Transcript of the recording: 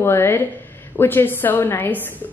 Wood, which is so nice.